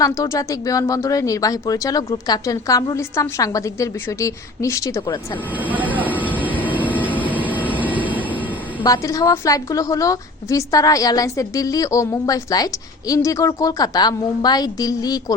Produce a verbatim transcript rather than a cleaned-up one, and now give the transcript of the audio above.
আন্তর্জাতিক বিমানবন্দরের নির্বাহী পরিচালক গ্রুপ ক্যাপ্টেন কামরুল ইসলাম সাংবাদিকদের বিষয়টি নিশ্চিত করেছেন। বাতিল হওয়া ফ্লাইটগুলো হল ভিস্তারা এয়ারলাইন্সের দিল্লি ও মুম্বাই ফ্লাইট, ইন্ডিগোর কলকাতা, মুম্বাই, দিল্লি।